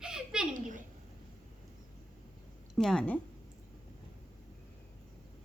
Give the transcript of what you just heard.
Benim gibi. Yani.